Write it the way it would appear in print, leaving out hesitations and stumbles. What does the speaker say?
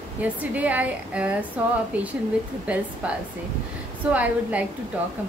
Yesterday I saw a patient with Bell's palsy, so I would like to talk.